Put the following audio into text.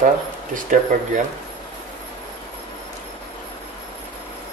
Di setiap bagian.